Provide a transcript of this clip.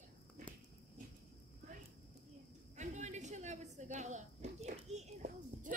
I'm going to chill out with Sagala. I'm getting eaten.